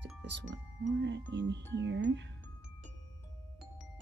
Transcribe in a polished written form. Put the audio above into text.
Do this one more in here.